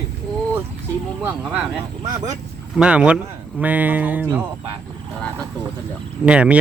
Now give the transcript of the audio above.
โอ้สีมุมเมืองเขามาไหม มาเบิด มาหมดแม่น ตลาดตะโตท่านเดียว เนี่ยมี